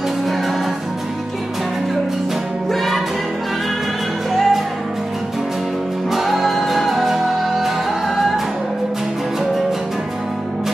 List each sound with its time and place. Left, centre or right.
2.7 s music: centre
4.3 s music: centre
6.1 s music: centre